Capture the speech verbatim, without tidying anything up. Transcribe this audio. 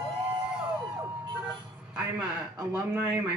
I'm a alumni. My